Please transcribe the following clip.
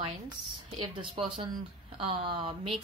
If this person makes